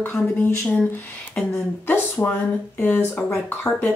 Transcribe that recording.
Combination. And then this one is a red carpet.